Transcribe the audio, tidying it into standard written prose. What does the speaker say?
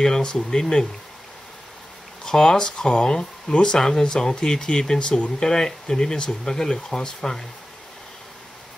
กำลัง0ได้1 cos ของ root 3ส่วน2 t t เป็น0ก็ได้ตัวนี้เป็น0ไปก็เหลือ cos phi.